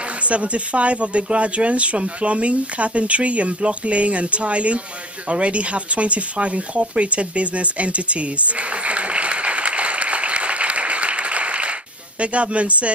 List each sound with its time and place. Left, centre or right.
0.3 s speech: right
5.3 s a sound: right
12.2 s speech: right